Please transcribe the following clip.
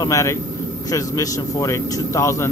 Automatic transmission for the 2000.